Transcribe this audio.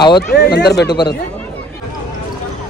आहोत, नंतर भेटू परत.